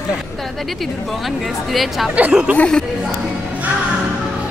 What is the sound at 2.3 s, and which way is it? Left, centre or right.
Speech, centre.